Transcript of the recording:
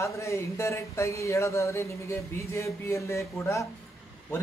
ಆದರೆ ಇಂಡೈರೆಕ್ಟಾಗಿ ಹೇಳೋದಾದರೆ ನಿಮಗೆ BJPಯಲ್ಲೇ ಕೂಡ.